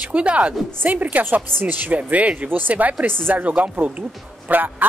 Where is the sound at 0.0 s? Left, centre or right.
Right.